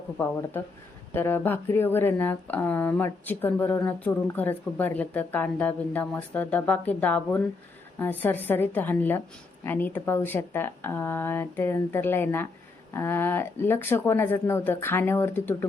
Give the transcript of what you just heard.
खूप आवडतं. तर भाकरी वगैरे ना मग चिकन बरोबर ना चुरून खरंच खूप भारी लागतं. कांदा बिंदा मस्त दबाके दाबून सरसरीत हाणलं. आणि इथं पाहू शकता, त्यानंतरला आहे ना लक्ष कोणाचंच नव्हतं खाण्यावरती तुटून.